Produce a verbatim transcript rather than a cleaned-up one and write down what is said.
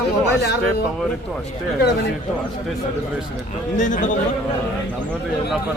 ಅಷ್ಟೇ ಪವರ್ ಇತ್ತು, ಅಷ್ಟೇ ಎನರ್ಜಿ ಇತ್ತು, ಅಷ್ಟೇ ಸೆಲೆಬ್ರೇಷನ್ ಇತ್ತು. ನಮ್ಮದು ಎಲ್ಲಪ್ಪ.